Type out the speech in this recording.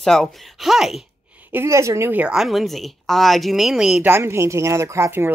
So, hi. If you guys are new here, I'm Lindsay. I do mainly diamond painting and other crafting related.